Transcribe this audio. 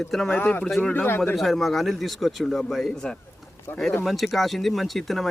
విత్తనం అయితే ఇప్పుడు చూడడం మొదటిసారి మాకు అనిల్ తీసుకొచ్చిండు అబ్బాయి. సార్. అయితే మంచి కాసింది, మంచి విత్తనం.